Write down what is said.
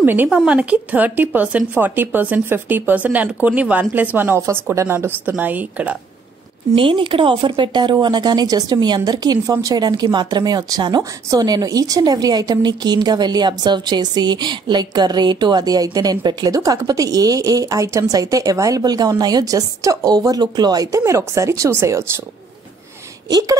Minimum మనకి 30%, 40%, 50% and కొన్ని 1+1 offers కూడా నడుస్తున్నాయి ఇక్కడ. నేను ఇక్కడ ఆఫర్ పెట్టారు అనగానే జస్ట్ మీ అందరికీ ఇన్ఫార్మ్ చేయడానికి మాత్రమే వచ్చాను. సో నేను each and every ఐటమ్ని కీన్గా వెళ్ళి అబ్జర్వ్ చేసి లైక్ రేటు అది అయితే నేను పెట్టలేదు. కాకపోతే ఏ ఏ ఐటమ్స్ అయితే అవైలబుల్గా ఉన్నాయో జస్ట్ ఓవర్లుక్లో అయితే మీరు ఒకసారి చూసేయొచ్చు. ఇక్కడ.